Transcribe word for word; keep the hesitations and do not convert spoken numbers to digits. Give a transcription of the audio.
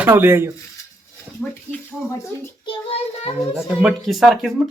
बनवली आई? मटकी ठोंबाची. आता मटकी सारखीच मटकी.